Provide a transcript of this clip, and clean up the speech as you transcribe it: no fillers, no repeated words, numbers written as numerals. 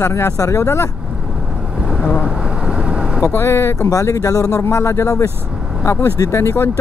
Nyasar ya udahlah. Oh. Pokoknya kembali ke jalur normal aja lah wis. Aku wis dienteni konco.